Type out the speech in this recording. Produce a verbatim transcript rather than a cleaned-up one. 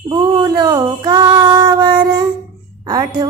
भूलोकावर. आठव.